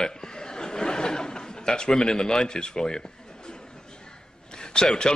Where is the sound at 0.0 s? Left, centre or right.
Left.